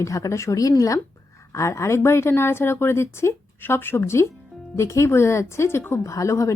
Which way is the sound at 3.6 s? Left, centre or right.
Left.